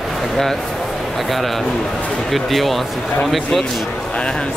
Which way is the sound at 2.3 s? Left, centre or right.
Centre.